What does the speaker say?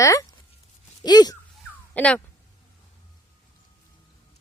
হ্যাঁ, ইস, না।